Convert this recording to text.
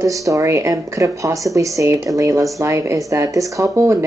This story and could have possibly saved Layla's life is that this couple